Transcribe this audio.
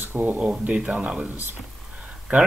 School of Data Analysis.